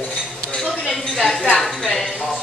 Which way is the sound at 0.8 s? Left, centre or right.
Centre.